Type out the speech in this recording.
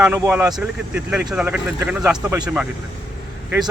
अनुभव आला असेल की तिथल्या रिक्षा चालकांनी त्यांच्याकडनं जास्त पैसे मागितले. हे.